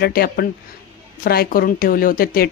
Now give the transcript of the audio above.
बटाटे आपण फ्राय करून ठेवले होते ते.